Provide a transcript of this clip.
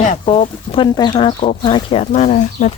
กบเพิ่นไปหากบหาเขียดมานะมา